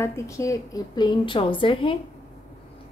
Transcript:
देखिए ये plane trouser है।